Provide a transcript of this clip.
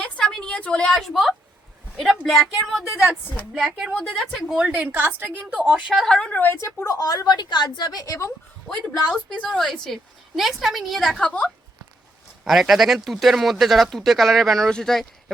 Next আমি নিয়ে চলে আসবো, এটা ব্ল্যাকের মধ্যে যাচ্ছে, ব্ল্যাকের মধ্যে যাচ্ছে গোল্ডেন। কাজটা কিন্তু অসাধারণ রয়েছে, পুরো অল বডি কাজ যাবে এবং উইথ ব্লাউজ পিসও রয়েছে। নেক্সট আমি নিয়ে দেখাবো। আর একটা দেখেন তুতের মধ্যে, যারা তুতে কালারের বেনারসি চায়।